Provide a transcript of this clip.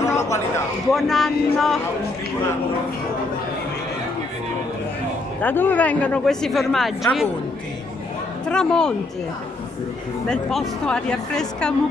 Buon anno! Da dove vengono questi formaggi? Tramonti. Tramonti. Bel posto, aria fresca.